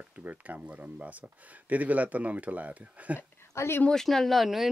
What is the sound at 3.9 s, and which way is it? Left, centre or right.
Speech, centre.